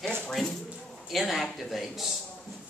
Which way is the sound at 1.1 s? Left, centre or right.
Centre.